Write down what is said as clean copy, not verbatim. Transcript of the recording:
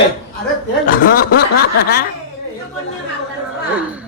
अरे ते.